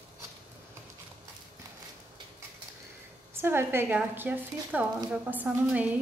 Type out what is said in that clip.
Você vai pegar aqui a fita, ó, vai passar no meio.